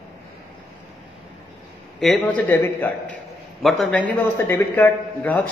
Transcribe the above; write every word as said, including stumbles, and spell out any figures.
এরপর হচ্ছে debit card. বর্তমান ব্যাংকিং ব্যবস্থায় ডেবিট কার্ড গ্রাহক।